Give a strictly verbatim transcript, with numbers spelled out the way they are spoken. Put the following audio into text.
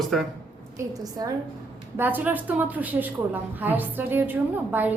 অবস্থা? এই তো স্যার, ব্যাচেলার্স তো মাত্র শেষ করলাম, হায়ার স্টাডির জন্য বাইরে।